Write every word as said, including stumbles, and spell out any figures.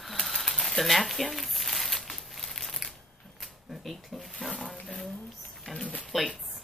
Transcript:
The napkins, an eighteen count on those, and the plates.